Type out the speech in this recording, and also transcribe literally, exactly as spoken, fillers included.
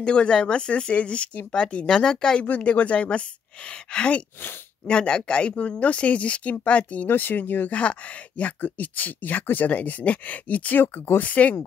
でございます。政治資金パーティーななかいぶんでございます。はい。ななかいぶんの政治資金パーティーの収入が約いち、約じゃないですね。いちおくごせん。